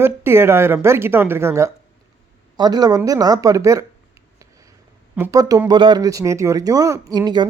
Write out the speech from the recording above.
27,000 பேர் கிட்ட வந்திருக்காங்க. அதில் வந்து 40 பேர், 39ஆக இருந்துச்சு நேற்று வரைக்கும். இன்றைக்கி வந்து.